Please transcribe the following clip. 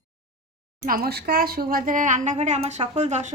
নমস্কার, সুভদ্রা রান্নাঘরে আমার সকল দর্শক।